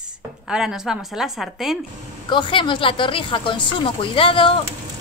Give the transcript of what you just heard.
Ahora nos vamos a la sartén, cogemos la torrija con sumo cuidado.